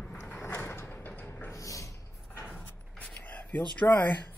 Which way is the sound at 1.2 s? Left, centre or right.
Left.